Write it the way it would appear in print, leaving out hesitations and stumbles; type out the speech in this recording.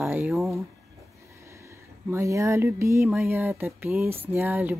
Моя любимая эта песня.